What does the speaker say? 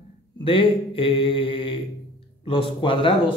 de los cuadrados.